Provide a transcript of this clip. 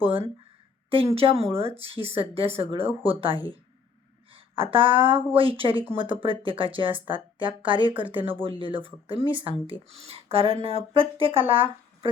पण त्यांच्यामुळंच ही सध्या सगळं होत आहे. आता वैचारिक मतं प्रत्येकाचे असतात, त्या कार्यकर्त्यानं बोललेलं फक्त मी सांगते, कारण प्रत्येकाला.